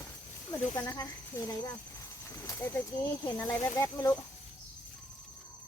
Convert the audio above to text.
มาดูกันนะคะ มีอะไรบ้าง แต่ตะกี้เห็นอะไรแวบๆไม่รู้